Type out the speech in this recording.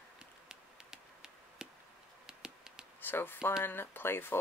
So fun, playful.